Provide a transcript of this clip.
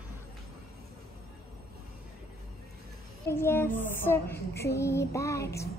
Yes, sir, three bags.